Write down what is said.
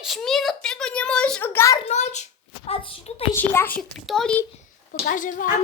5 minut tego nie możesz ogarnąć. Patrzcie, tutaj się Jasiek pitoli. Pokażę wam.